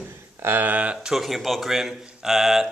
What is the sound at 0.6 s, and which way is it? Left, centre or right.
Speech, right.